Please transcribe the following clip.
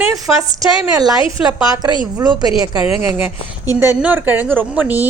First time என் லைஃப்பில் பார்க்குற இவ்வளோ பெரிய கிழங்குங்க. இந்த இன்னொரு கிழங்கு ரொம்ப.